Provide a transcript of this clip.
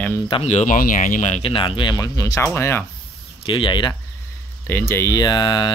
Em tắm rửa mỗi ngày nhưng mà cái nền của em vẫn xấu này, thấy không? Kiểu vậy đó. Thì anh chị.